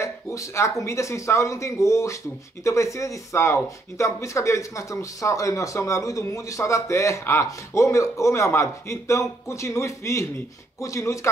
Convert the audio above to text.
A comida sem sal não tem gosto, então precisa de sal. Então por isso que a Bíblia diz que nós somos sal, nós somos a luz do mundo e sal da terra. Ô meu amado, então continue firme, continue de